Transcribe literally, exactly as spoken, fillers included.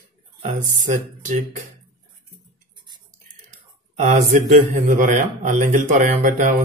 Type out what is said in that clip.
Acetic acid എന്ന് പറയാം. അല്ലെങ്കിൽ പറയാൻ പറ്റാവുന്ന.